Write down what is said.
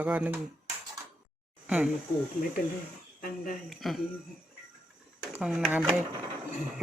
แล้วก็นึ่ง ใบมะกรูดไม่เป็นไรตั้งได้ ห้องน้ำให้